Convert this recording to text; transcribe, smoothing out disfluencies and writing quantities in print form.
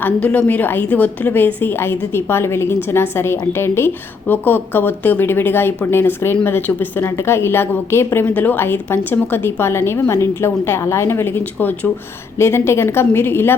అందులో మీరు 5 ఒత్తులు వేసి 5 దీపాలు వెలిగించినా సరే, అంటే అండి ఒక్కొక్క ఒత్తు విడివిడిగా ఇప్పుడు నేను స్క్రీన్ మీద చూపిస్తున్నట్టుగా ఇలాగ ఒకే ప్రమిదలో 5 పంచముఖ దీపాలు అనేవి మన ఇంట్లో ఉంటాయి. అలా అయినా వెలిగించుకోవచ్చు. లేదంటే కనుక మీరు ఇలా